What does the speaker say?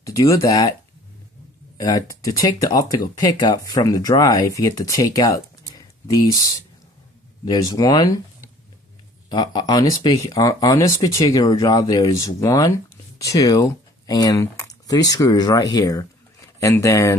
To do that, to take the optical pickup from the drive, you have to take out these. There's one on this particular drive. There's 1, 2, and 3 screws right here, and then.